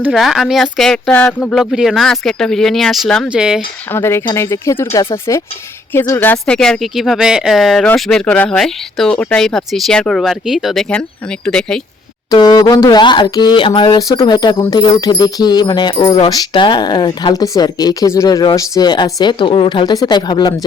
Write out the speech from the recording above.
বন্ধুরা, আমি আজকে একটা কোনো ব্লগ ভিডিও না, আজকে একটা ভিডিও নিয়ে আসলাম যে আমাদের এখানে যে খেজুর গাছ আছে, খেজুর গাছ থেকে আর কি কিভাবে রস বের করা হয়, তো ওটাই ভাবছি শেয়ার করবো আর কি। তো দেখেন, আমি একটু দেখাই। তো বন্ধুরা আর কি, আমার ছোট ভাইটা ঘুম থেকে উঠে দেখি মানে ও রসটা ঢালতেছে আর কি, এই খেজুরের রস যে আছে, তো ও ঢালতেছে। তাই ভাবলাম যে